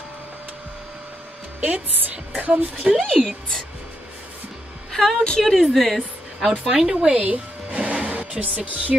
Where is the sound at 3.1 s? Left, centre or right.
Centre.